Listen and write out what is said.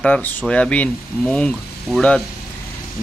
Soybean, मूंग, उड़द।